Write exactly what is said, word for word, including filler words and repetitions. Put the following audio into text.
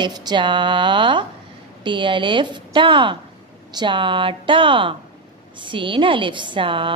अलिफ चा, टे अलिफ टा, चाटा। सीन अलिफ सा।